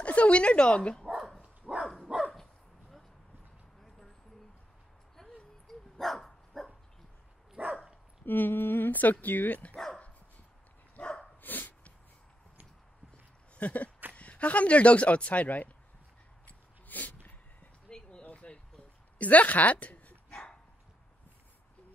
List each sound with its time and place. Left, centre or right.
0.0 s speech: left
1.6 s dog: centre
2.1 s dog: centre
5.9 s dog: centre
7.6 s dog: right
8.3 s speech: left
11.0 s dog: centre
11.4 s dog: left
13.6 s a sound: left
14.1 s speech: left
16.4 s a sound: left
17.8 s a sound: centre
19.1 s bow-wow: left